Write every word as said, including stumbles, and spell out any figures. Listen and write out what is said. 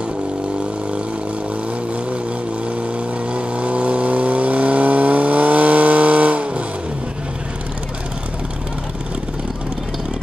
(no speech)